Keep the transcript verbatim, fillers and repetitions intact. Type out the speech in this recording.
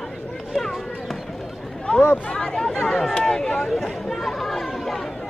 Oops.